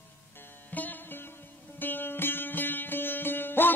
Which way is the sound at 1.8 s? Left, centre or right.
Left.